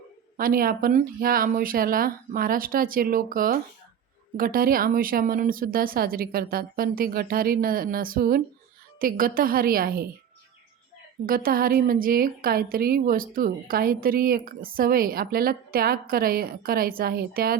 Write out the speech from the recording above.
आणि आपण ह्या अमावस्याला महाराष्ट्राचे लोक गटारी अमावस्या म्हणून सुद्धा साजरी करतात, पण ते गटारी नसून ते गतहारी आहे. गतहारी म्हणजे काहीतरी वस्तू, काहीतरी एक सवय आपल्याला त्याग करायचा आहे त्या.